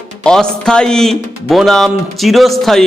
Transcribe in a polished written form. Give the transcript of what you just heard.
অস্থায়ী বনাম চিরস্থায়ী।